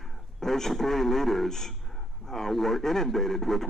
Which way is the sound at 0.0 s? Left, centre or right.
Centre.